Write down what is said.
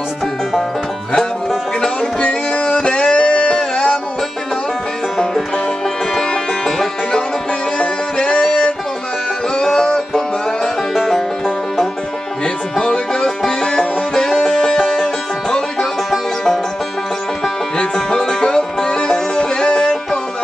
A building. I'm working on a building. I'm working on a building. Working on a building for my Lord, for my Lord. It's a Holy Ghost building. It's a Holy Ghost building. It's a Holy Ghost building for my